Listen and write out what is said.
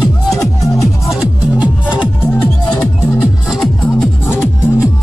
(no speech)